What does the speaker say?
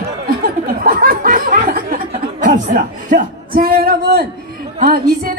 갑시다. 자, 여러분, 이제는.